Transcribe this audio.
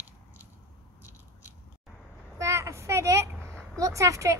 Right, I fed it, looked after it.